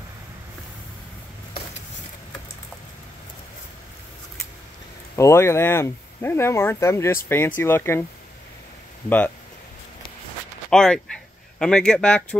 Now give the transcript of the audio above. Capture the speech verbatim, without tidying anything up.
Well, look at them. Look at them, aren't them just fancy looking? But, all right, I'm gonna get back to